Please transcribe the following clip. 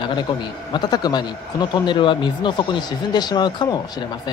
流れ込み、瞬く間にこのトンネルは水の底に沈んでしまうかもしれません。